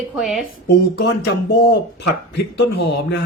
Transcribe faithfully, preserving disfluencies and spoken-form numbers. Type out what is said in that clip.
Request ปูก้อนจัมโบ้ผัดพริกต้นหอมนะ